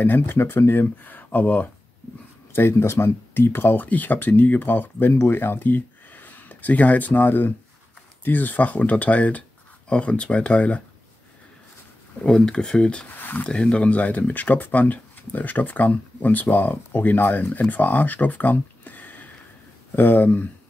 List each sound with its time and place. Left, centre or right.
0.0 s speech: left
2.5 s speech: left
3.8 s speech: left
12.2 s speech: centre
13.1 s speech: left
13.5 s speech: centre; by 20.4 s left